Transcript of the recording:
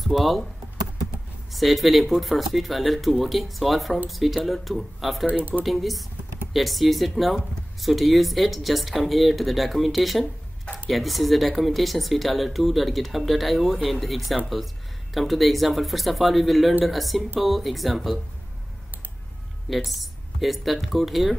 Swal. So it will import from SweetAlert 2. Okay, Swal from SweetAlert 2. After importing this, let's use it now. So to use it, just come here to the documentation. Yeah, this is the documentation, sweetalert2.github.io, and the examples. Come to the example. First of all, we will render a simple example. Let's paste that code here.